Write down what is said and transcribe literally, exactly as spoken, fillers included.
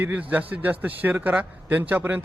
Reels जास्तीत जास्त share करा त्यांच्यापर्यंत.